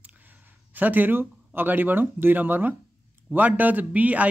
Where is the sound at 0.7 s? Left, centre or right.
Right.